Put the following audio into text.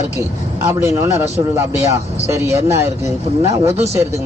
இருக்கு அப்படின்னோடனே ரசூலுல்லாஹ் அப்படியா, சரி என்ன இருக்கு அப்படின்னா ஒது செய்யறதுக்கு.